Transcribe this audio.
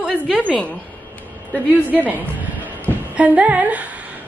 Is giving. The view's giving. And then